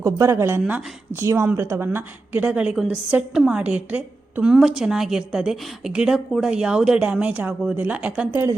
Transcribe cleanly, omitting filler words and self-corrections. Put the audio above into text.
ಗೊಬ್ಬರಗಳನ್ನು, ಜೀವಾಮೃತವನ್ನು ಗಿಡಗಳಿಗೊಂದು ಸೆಟ್ ಮಾಡಿ ಇಟ್ಟರೆ ತುಂಬ ಚೆನ್ನಾಗಿರ್ತದೆ. ಗಿಡ ಕೂಡ ಯಾವುದೇ ಡ್ಯಾಮೇಜ್ ಆಗುವುದಿಲ್ಲ. ಯಾಕಂತೇಳಿದರೆ.